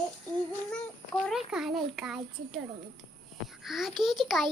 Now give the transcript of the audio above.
ഇതിന്ന് കുറെ കാലമായി കായ്ച്ചിട്ട് തുടങ്ങിയിട്ട് ആദ്യമായിട്ട്.